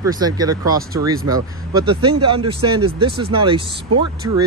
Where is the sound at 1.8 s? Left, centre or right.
Centre.